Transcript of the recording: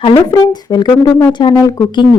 Hello friends, welcome to my channel cooking.